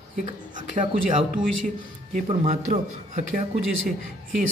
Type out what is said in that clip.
એક આખે આખું જે આવતું હોય છે એ પણ માત્ર આખે આખું જે છે એ.